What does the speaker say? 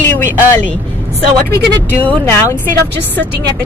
We early. So what we're gonna do now, instead of just sitting at the